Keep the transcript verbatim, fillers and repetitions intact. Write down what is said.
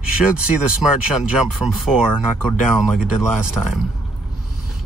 Should see the SmartShunt jump from four, not go down like it did last time.